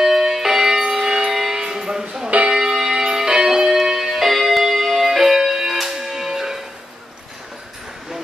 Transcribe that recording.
(no speech)